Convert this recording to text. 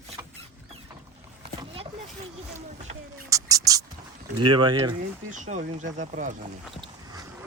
Як ми поїдемо через... Є, Багір. Він пішов, він вже запражений.